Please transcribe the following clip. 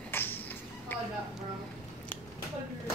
Probably about from.